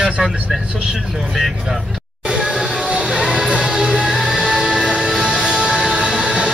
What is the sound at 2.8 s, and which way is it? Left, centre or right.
Music, centre.